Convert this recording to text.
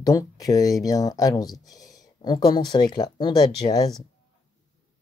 Donc, eh bien, allons-y. On commence avec la Honda Jazz.